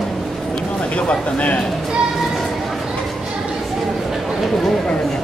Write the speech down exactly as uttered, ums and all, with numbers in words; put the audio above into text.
今のひどかったね。